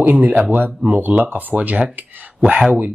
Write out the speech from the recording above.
إن الأبواب مغلقة في وجهك، وحاول.